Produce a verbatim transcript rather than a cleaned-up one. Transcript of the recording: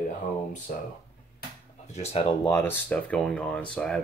At home, so I've just had a lot of stuff going on, so I haven't.